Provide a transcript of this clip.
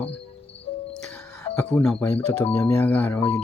အခုနောက်ပိုင်း တော်တော်များများကတော့